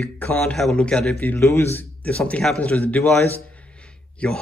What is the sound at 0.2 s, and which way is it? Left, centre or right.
A man's voice, centre.